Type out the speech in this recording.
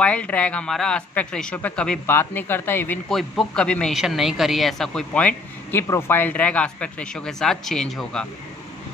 Drag हमारा aspect ratio पे कभी बात नहीं करता, इवन कोई बुक कभी मेंशन नहीं करी है ऐसा कोई पॉइंट कि profile drag aspect ratio के साथ चेंज होगा।